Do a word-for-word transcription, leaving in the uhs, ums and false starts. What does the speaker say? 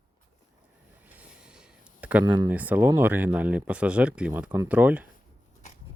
Тканинний салон, оригінальний пасажир, клімат-контроль.